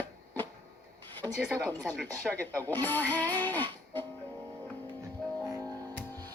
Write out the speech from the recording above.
권지서 재배당 조치를 검사입니다. 취하겠다고.